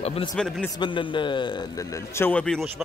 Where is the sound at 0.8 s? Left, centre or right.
Centre.